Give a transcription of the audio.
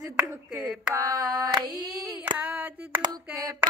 दुख पाई, आज दुख।